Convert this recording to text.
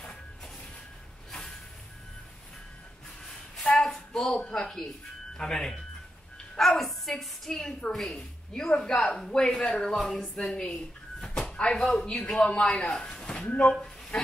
That's bull pucky. How many? That was 16 for me. You have got way better lungs than me. I vote you blow mine up. Nope.